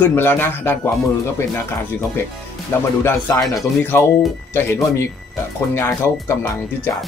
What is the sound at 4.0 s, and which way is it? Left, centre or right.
Speech, left.